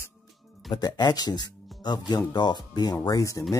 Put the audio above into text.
But the actions of young Dolph being raised in